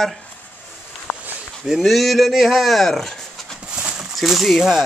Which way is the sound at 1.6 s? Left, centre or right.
Centre.